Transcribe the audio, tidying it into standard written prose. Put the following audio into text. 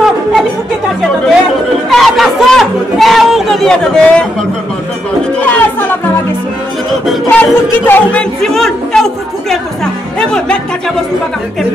E li fout gen katye tande. E gason, e ou gen li tande. E salòp la pa gen sou. E fout kite ou menm timoun, e ou fout fouke l konsa. E mwen mèt katye bòs ou pa ka fouke.